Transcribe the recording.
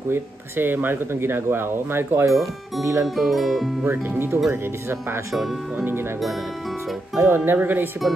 Quit kasi mahal ko itong ginagawa ko. Mahal ko kayo. Hindi lang to work eh. Hindi to work eh. This is a passion kung ano yung ginagawa natin. So, ayun, never ko naisipan.